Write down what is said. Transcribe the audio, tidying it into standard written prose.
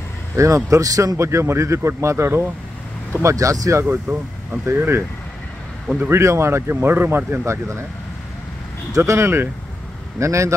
ಏನೋ ದರ್ಶನ್ ಬಗ್ಗೆ ಮರ್ಯಾದೆ ಕೊಟ್ಟು ಮಾತಾಡು, ತುಂಬ ಜಾಸ್ತಿ ಆಗೋಯ್ತು ಅಂತ ಹೇಳಿ ಒಂದು ವಿಡಿಯೋ ಮಾಡೋಕ್ಕೆ ಮರ್ಡರ್ ಮಾಡ್ತೀನಿ ಅಂತ ಹಾಕಿದ್ದಾನೆ. ಜೊತೆಯಲ್ಲಿ ನಿನ್ನೆಯಿಂದ.